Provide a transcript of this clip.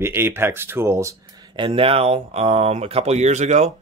Apex Tools. And now, a couple years ago,